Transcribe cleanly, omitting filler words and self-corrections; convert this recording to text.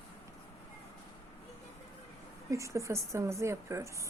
Üçlü fıstığımızı yapıyoruz.